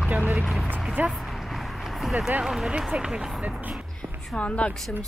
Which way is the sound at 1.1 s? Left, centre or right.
Centre.